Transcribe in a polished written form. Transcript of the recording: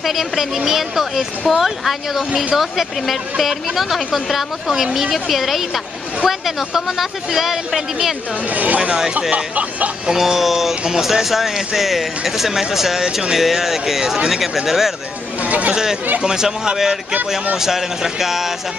Feria Emprendimiento ESPOL, año 2012, primer término. Nos encontramos con Emilio Piedrahita. Cuéntenos, ¿cómo nace su idea de emprendimiento? Bueno, como ustedes saben, este semestre se ha hecho una idea de que se tiene que emprender verde. Entonces comenzamos a ver qué podíamos usar en nuestras casas.